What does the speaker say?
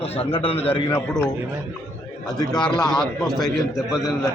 సంఘటన జరిగినప్పుడు అధికారుల ఆత్మస్థైర్యం దెబ్బతిన్నదంటే.